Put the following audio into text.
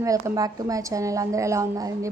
Welcome back to my channel. అందరూ ఎలా ఉన్నారండి?